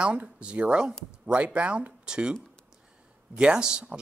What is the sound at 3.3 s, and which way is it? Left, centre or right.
Speech, centre.